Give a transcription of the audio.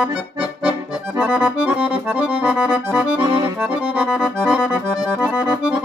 (no speech)